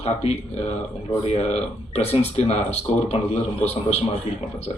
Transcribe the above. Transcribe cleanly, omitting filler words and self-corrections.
Happy. உங்களுடைய ப்ரெசன்ஸ்க்கு நான் score பண்ணதில் ரொம்ப சந்தோஷமாக ஃபீல் பண்ணுறேன் சார்.